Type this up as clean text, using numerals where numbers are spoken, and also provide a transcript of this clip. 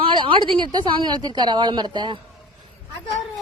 ஆடு திங்கிறத சாமி வளர்த்திருக்காரா வாழை மரத்தை? அது ஒரு.